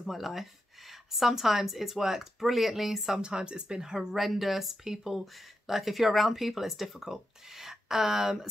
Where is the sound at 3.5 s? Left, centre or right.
Right.